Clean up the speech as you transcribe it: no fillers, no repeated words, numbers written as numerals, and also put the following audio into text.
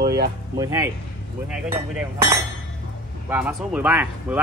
12 có trong video không? Và mã số 13.